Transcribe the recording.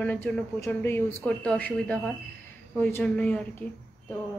জন্য প্রচণ্ড ইউজ করতে অসুবিধা হয়, ওই জন্যই আর কি। তো।